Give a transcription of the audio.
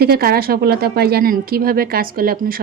থেকে কারা সফলতা পায় জানেন? কিভাবে কাজ করলে আপনি।